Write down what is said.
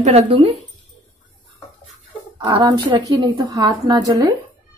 पे रख दूंगी, आराम से रखिए नहीं तो हाथ ना जले।